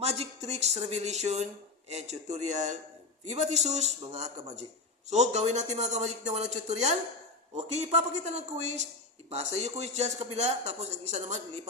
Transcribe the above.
Magic Tricks Revelation and Tutorial. Viva Jesus, mga kamagic. So, gawin natin, mga kamagic, na walang tutorial. Okay, ipapakita lang coins. Ipasa yung coins dyan sa kabila. Tapos, ang isa naman, ilipat.